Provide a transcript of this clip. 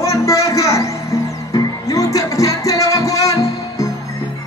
One burger. You take me can't tell you what go on.